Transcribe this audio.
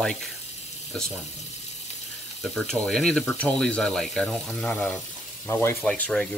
Like this one, the Bertolli. Any of the Bertollis I like. I'm not a, my wife likes Ragu.